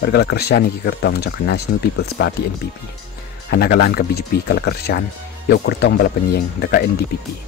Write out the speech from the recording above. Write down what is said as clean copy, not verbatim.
Berkala kersian ki kertong jang National People's Party NPP. Hanagalan ka BJP kala kersian yo kertong bala penyeng deka NDPP.